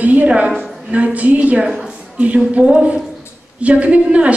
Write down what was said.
Віра, надія і любов, як не в нашій.